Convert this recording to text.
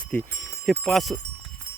असते. हे पाच.